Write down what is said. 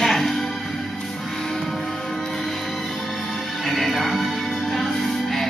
And then down. Down. And